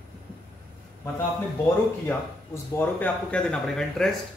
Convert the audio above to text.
मतलब आपने बोरो किया, उस बोरो पे आपको क्या देना पड़ेगा, इंटरेस्ट।